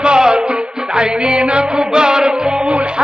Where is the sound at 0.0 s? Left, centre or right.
Right.